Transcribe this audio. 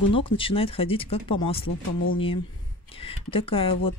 Бегунок начинает ходить как по маслу, по молнии. Такая вот.